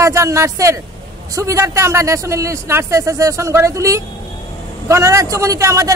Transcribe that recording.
হাজার নার্সের সুবিধার্থে আমরা nationalist nurse association গড়ে তুলি। গণরাজ্যমণিতে আমাদের।